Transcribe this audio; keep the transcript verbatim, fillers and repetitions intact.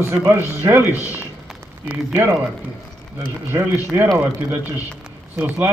Se baš želiš ili vjerovati, da želiš vjerovati da ćeš se oslanjati.